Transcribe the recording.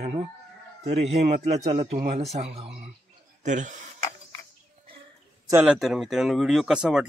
तर हे म्हटलं चला तुम्हाला सांगावं म्हणून. तर चला तर मित्रांनो, व्हिडिओ कसा वाटला?